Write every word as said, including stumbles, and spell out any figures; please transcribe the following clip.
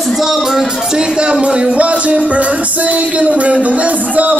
Lessons I learned. Take that money and watch it burn. Sink in the river, the lessons I